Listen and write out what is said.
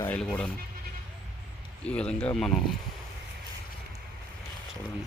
కాయలు కూడాను. ఈ విధంగా మనం చూడండి.